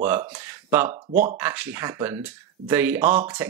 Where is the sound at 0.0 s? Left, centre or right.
Centre.